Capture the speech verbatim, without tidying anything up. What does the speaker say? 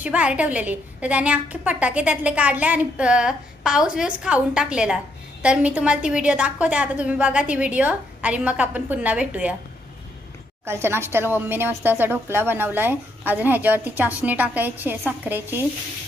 बाहेर ठेवलेली, तर त्याने अख्खे फटाके त्यातले काढले आणि अं, पाऊस बिऊस खाऊन टाकलेला. तर मी तुम्हाला ती व्हिडिओ दाखवते आता, तुम्ही बघा ती व्हिडिओ आणि मग आपण पुन्हा भेटूया. कालच्या नाश्त्याला मम्मीने मस्त असा ढोकळा बनवला आहे. अजून ह्याच्यावरती चाशणी टाकायची आहे साखरेची.